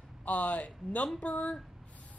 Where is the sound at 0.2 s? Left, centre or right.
Left.